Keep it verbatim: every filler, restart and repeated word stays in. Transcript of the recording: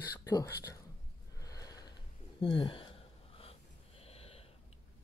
Disgust. Yeah.